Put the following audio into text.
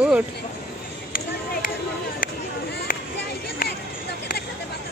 उठ।